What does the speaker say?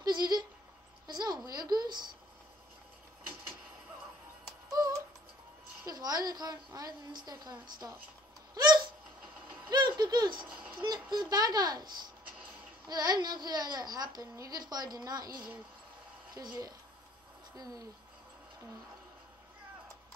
Goose, you did? That's not weird, Goose. Oh. Goose, why is the car? Why isn't this car not stop? Goose! Goose, Goose, Goose! There's bad guys. I have no clue how that happened. You guys probably did not either. Cause yeah. Scooby. Scooby.